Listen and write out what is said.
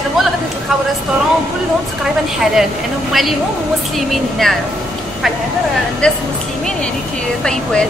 المول غادي تلقاو restaurant كلهم تقريبا حلال، لأنهم ماليهم مسلمين هنايا. بحال هذا الناس مسلمين يعني كيطيبوا.